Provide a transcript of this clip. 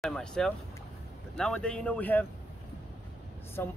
By myself. But nowadays, you know, we have some